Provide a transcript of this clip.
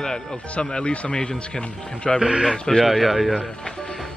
That at least some Asians can drive really well, especially.